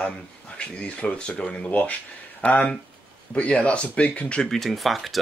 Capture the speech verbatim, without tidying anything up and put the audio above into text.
Um, actually, these clothes are going in the wash. Um, but yeah, that's a big contributing factor.